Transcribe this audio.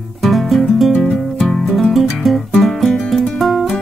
(no speech)